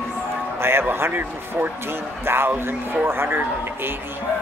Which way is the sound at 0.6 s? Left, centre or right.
Right.